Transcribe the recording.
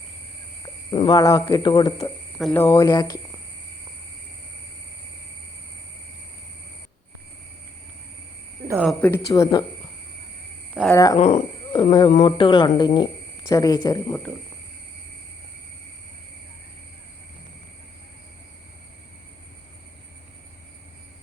വളമൊക്കെ ഇട്ട് കൊടുത്ത് നല്ലപോലെയാക്കി. പിടിച്ചു വന്നു. മൊട്ടുകളുണ്ട് ഇനി, ചെറിയ ചെറിയ മൊട്ടുകൾ.